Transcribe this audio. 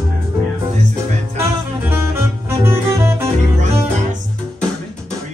This is fantastic. Can you run fast? Pardon me? Are you